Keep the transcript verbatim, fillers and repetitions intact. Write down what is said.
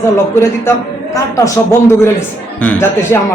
Lock করে দিতাম, কার্ডটা সব বন্ধ করে দিছে, হুম। যাতে সে আমার।